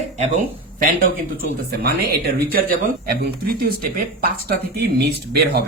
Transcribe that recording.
এবং ফ্যানটাও কিন্তু চলতেছে, মানে এটা রিচার্জেবল। এবং তৃতীয় স্টেপে 5টা থেকেই মিস্ট বের হবে।